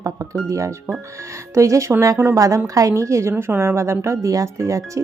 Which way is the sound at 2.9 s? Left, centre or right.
Right.